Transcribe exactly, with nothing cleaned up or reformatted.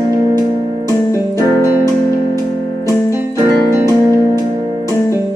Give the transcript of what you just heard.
(no speech)